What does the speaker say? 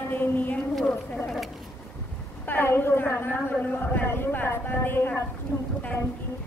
لئی نیم ہور سخت۔ بھائی روزانہ ولوں اکالی بھاجپا دے حق چ ٹینکی۔